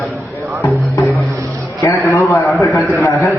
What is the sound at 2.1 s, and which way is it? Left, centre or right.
A man's voice, left.